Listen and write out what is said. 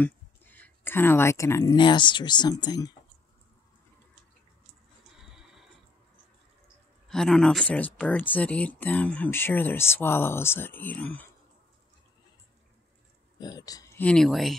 Kind of like in a nest or something. I don't know if there's birds that eat them. I'm sure there's swallows that eat them. But anyway.